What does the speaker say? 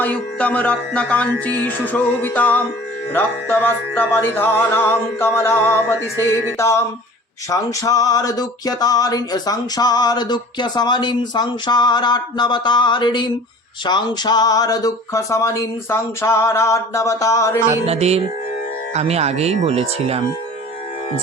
যুক্তম রত্নকাঞ্চী সুশোভিতাম রক্তবস্ত্রপরিধানাম কমলাপতি সেবিতাম সংসার দুঃখ্যতারিণী সংসার দুঃখ সমনিম সংসারার্ণবতারিণীম সংসার দুঃখ সমনিম সংসারার্ণবতারিণীম। আপনাদের আমি আগেই বলেছিলাম।